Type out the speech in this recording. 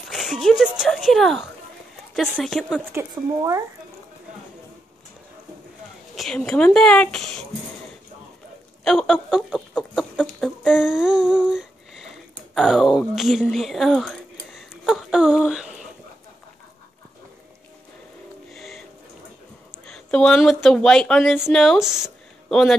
You just took it all. Just a second, let's get some more. Okay, I'm coming back. Oh, oh, oh, oh, oh, oh, oh, oh, oh. Oh, get in it. Oh, oh, oh. The one with the white on his nose. The one that